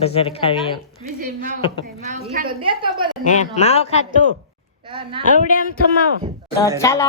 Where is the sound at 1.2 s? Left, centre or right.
Right.